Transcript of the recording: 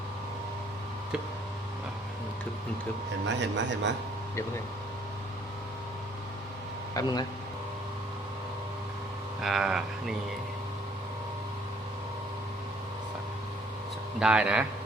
ทึบ มันทึบมันทึบ เห็นไหมเห็นไหมเห็นไหม เดี๋ยวเพิ่ง แป๊บนึงนะ นี่ ได้นะ